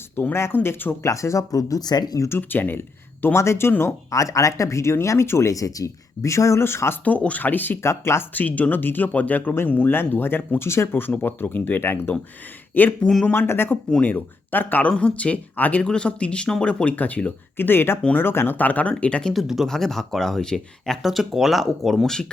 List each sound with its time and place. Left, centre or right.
0.3 s speech: left
1.0 s speech: left
2.4 s speech: left
3.3 s speech: left
4.1 s speech: left
5.5 s speech: left
7.0 s speech: left
7.8 s speech: left
8.3 s speech: left
14.8 s speech: centre
15.8 s speech: centre
17.6 s speech: left; by 19.3 s centre
19.3 s speech: centre